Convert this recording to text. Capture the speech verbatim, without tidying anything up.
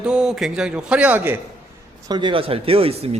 굉장히 좀 화려하게 설계가 잘 되어 있습니다.